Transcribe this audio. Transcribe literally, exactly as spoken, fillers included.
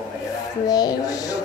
Flesh.